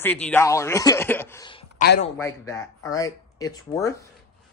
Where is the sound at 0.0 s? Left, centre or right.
Centre.